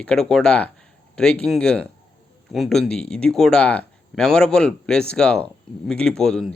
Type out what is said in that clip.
ఇక్కడ కూడా ట్రెక్కింగ్ ఉంటుంది. ఇది కూడా మెమరబుల్ ప్లేస్గా మిగిలిపోతుంది.